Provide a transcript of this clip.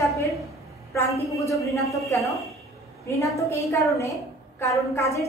চাপের প্রান্তিক উপযোগ ঋণাত্মক কেন? ঋণাত্মক এই কারণে, কারণ কাজের